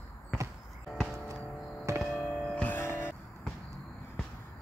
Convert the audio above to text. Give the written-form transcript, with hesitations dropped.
(no speech)